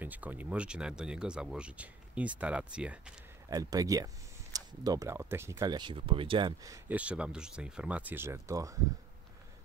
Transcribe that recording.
Koni. Możecie nawet do niego założyć instalację LPG. Dobra, o technikaliach się wypowiedziałem. Jeszcze Wam dorzucę informację, że do